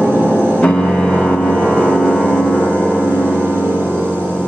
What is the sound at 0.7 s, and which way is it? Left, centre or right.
Music, centre.